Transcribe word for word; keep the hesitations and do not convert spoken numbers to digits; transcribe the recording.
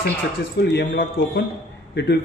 Successful, E M lock open. It will.